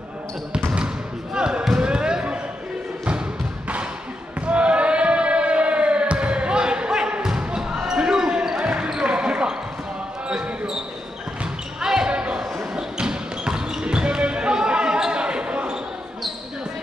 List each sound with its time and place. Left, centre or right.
0.7 s basketball bounce: right
4.5 s crowd: right
10.2 s basketball bounce: right
11.8 s basketball bounce: centre